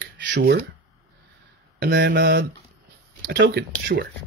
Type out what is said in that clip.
Sure. And then a token, sure.